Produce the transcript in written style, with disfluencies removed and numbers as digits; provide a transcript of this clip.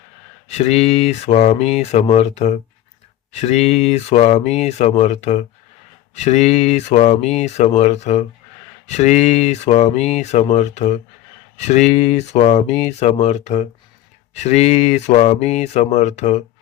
Shri Swami Samarth, Shri Swami Samarth, Shri Swami Samarth, Shri Swami Samarth, Shri Swami Samarth, Shri Swami Samarth.